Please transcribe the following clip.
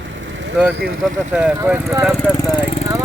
তোর কি চলতেছে? কয়েকদিন কাম কাজ নাই।